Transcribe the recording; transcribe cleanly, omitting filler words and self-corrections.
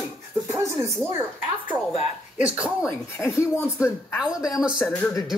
The president's lawyer, after all that, is calling, and he wants the Alabama senator to do